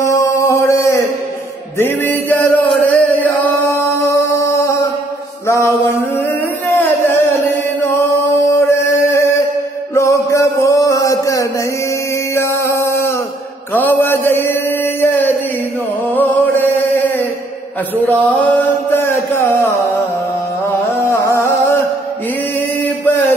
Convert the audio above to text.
ನೋಡೆ ದಿವಿಜರೊಡೆಯ ಲಾವಣ್ಯದಲ್ಲಿ ನೋಡೆ ಲೋಕಮೋಹಕನಯ್ಯ ಕಾವಧೈರ್ಯದಿ ನೋಡೆ ಅಸುರಾಂತಕ ಈ.